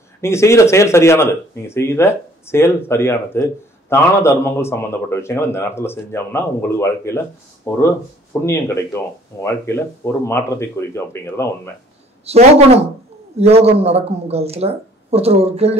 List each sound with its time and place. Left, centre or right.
0.2 s a man's voice: centre
12.3 s speech: right